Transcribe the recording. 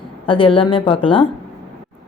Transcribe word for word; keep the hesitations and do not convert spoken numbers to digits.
அது எல்லாமே பார்க்கலாம்.